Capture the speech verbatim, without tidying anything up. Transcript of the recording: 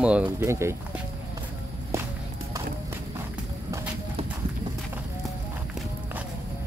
Mười cô chú anh chị.